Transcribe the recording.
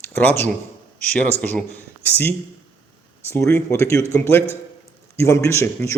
Раджу, ще раз кажу, всі слури, отакий от комплект, і вам більше нічого.